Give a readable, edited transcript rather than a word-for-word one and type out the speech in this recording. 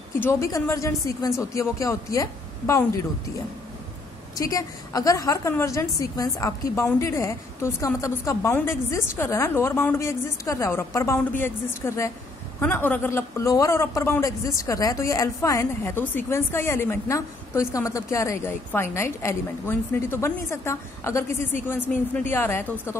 कि जो भी कन्वर्जेंट सीक्वेंस होती है वो क्या होती है, बाउंडेड होती है। ठीक है, अगर हर कन्वर्जेंट सीक्वेंस आपकी बाउंडेड है तो उसका मतलब उसका बाउंड एग्जिस्ट कर रहा है ना, लोअर बाउंड भी एग्जिस्ट कर रहा है और अपर बाउंड भी एग्जिस्ट कर रहा है, है ना। और अगर लोअर और upper bound exist कर रहा है तो ये अल्फा एन है तो सीक्वेंस का ये एलिमेंट ना, तो इसका मतलब क्या रहेगा, एक फाइनाइट एलिमेंट। वो इन्फिनिटी तो बन नहीं सकता। अगर किसी सीक्वेंस में इन्फिनिटी आ रहा है तो उसका तो